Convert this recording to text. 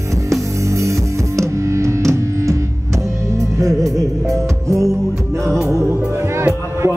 Hôm nào đã qua.